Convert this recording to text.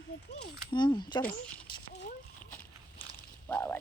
চলো। বাবা।